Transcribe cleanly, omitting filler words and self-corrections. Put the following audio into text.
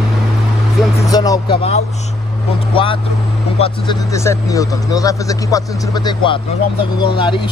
219 cavalos, ponto 4, com 487 newtons. Mas ele vai fazer aqui 494. Nós vamos arredondar isto.